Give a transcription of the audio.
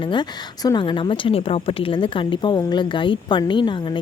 So நாங்கள் நம்ம சென்னை ப்ராப்பர்ட்டிலேருந்து கண்டிப்பாக உங்களை கைட் பண்ணி நாங்கள்.